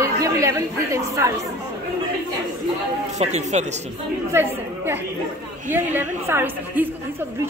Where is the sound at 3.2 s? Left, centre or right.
Right.